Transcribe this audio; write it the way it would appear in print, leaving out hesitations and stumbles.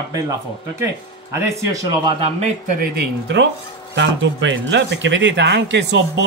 Bella forte, ok? Adesso io ce lo vado a mettere dentro, tanto bello, perché vedete anche.